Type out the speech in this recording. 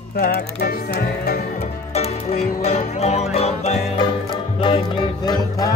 Pakistan, we will form a band, play music.